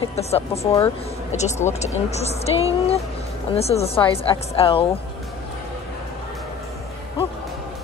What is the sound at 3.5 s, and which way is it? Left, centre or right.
Speech, left.